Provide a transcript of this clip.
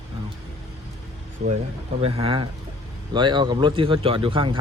เอา สวยแล้วต้องไปหา ร้อยเอากับรถที่เขาจอดอยู่ข้างทาง